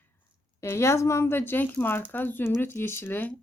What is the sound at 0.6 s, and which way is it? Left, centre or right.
Speech, left.